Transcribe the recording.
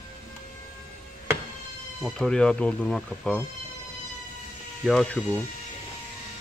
Motor yağı doldurma kapağı. Yağ çubuğu.